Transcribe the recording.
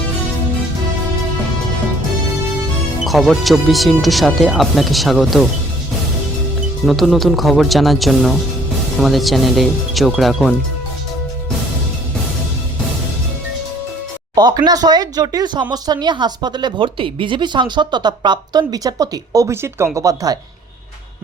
খবর 24 ইন্টুর সাথে আপনাকে স্বাগত। নতুন নতুন খবর জানার জন্য আমাদের চ্যানেলে চোখ রাখুন। অগ্ন্যাশয়ের জটিল সমস্যা নিয়ে হাসপাতালে ভর্তি বিজেপি সাংসদ তথা প্রাক্তন বিচারপতি অভিজিৎ গঙ্গোপাধ্যায়।